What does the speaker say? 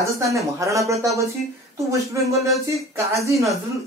ରାଜସ୍ଥାନରେ ମହାରାଣା ପ୍ରତାପ ଅଛି, ତ ୱେଷ୍ଟ ବେଙ୍ଗଲରେ ଅଛି କାଜୀ ନଜରୁଲ।